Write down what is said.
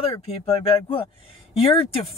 Other people, I'd be like, well, you're